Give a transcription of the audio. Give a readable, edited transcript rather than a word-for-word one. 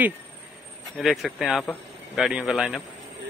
ये देख सकते हैं आप गाड़ियों का लाइनअप।